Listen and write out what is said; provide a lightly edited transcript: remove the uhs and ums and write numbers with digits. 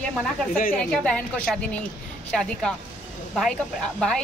ये मना कर सकते हैं क्या बहन को शादी नहीं, शादी का भाई का भाई।